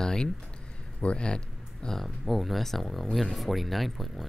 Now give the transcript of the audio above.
We're at, oh no, that's not what we want. We're on 49.1.